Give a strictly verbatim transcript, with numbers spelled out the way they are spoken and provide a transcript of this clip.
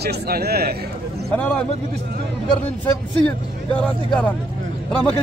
أنا راه ما تقدرش تقرني السيد garantie garantie راه ما.